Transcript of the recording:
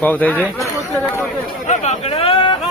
ભાવ થાય છે?